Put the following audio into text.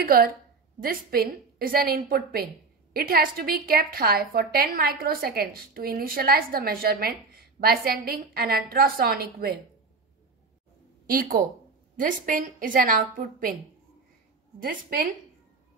Trigger. This pin is an input pin. It has to be kept high for 10 microseconds to initialize the measurement by sending an ultrasonic wave. Echo. This pin is an output pin. This pin